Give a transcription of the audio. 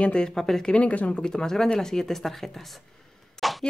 Siguientes papeles que vienen, que son un poquito más grandes, las siguientes tarjetas. Y